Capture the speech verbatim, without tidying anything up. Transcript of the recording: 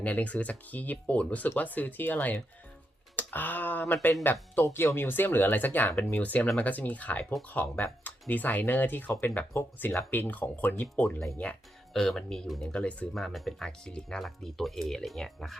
เนี่ยเล้งซื้อจากที่ญี่ปุ่น รู้สึกว่าซื้อที่อะไร อ่ามันเป็นแบบโตเกียว Museum หรืออะไรสักอย่างเป็น museum แล้วมันก็จะมีขายพวกของแบบดีไซเนอร์ที่เขาเป็นแบบพวกศิลปินของคนญี่ปุ่นอะไรเงี้ย เออ มันมีอยู่เนี่ยก็เลยซื้อมา มันเป็นอะคริลิกน่ารักดีตัว A อะไรเงี้ยนะคะ